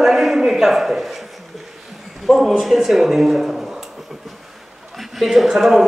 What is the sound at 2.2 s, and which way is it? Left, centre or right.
A man's voice, centre.